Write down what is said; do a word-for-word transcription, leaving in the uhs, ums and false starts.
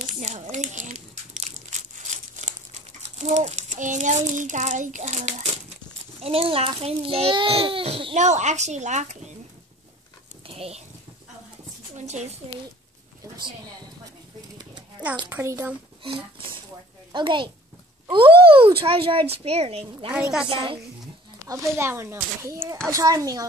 No, they can't. Well, and now he got like, uh, and then Lachlan, they, no, actually Lachlan. Okay. One, two, three. Oops. That was pretty dumb. Okay. Ooh, Charizard Spearling. That I already got that. I'll put that one over here. Oh, Charming.